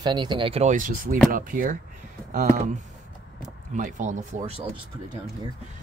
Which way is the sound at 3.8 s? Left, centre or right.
Right.